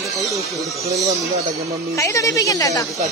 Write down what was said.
കൈ തൊടിപ്പിക്കണ്ട കേട്ടോ.